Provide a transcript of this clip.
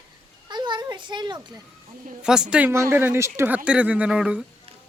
First time ಮಂಗನನ್ನು ಇಷ್ಟು ಹತ್ತಿರದಿಂದ ನೋಡುದು.